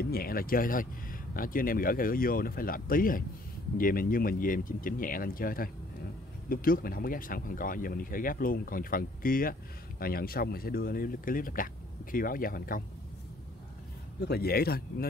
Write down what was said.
Nhẹ là chơi thôi. Đó, chứ anh em gỡ ra gỡ vô nó phải lệch tí rồi. Về mình như mình về mình chỉnh chỉnh nhẹ lên chơi thôi. Đó. Lúc trước mình không có ghép sẵn phần coi, giờ mình sẽ ghép luôn. Còn phần kia là nhận xong mình sẽ đưa cái clip lắp đặt khi báo giao thành công. Rất là dễ thôi. Nó.